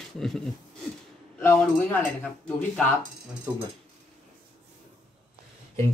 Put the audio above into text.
เรามาดูง่ายๆเลยนะครับ ดูที่กราฟมันซูมเลย เห็น